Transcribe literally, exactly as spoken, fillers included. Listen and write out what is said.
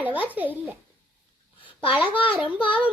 வர இல்லை. பலகாரம் பாவம்.